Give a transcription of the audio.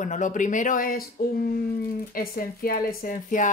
Bueno, lo primero es un esencial